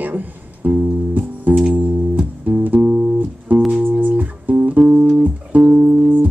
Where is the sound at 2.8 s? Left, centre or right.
Right.